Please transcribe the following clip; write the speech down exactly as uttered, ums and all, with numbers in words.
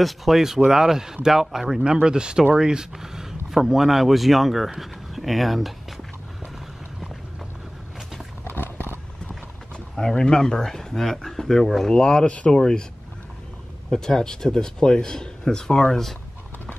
This place, without a doubt, I remember the stories from when I was younger, and I remember that there were a lot of stories attached to this place as far as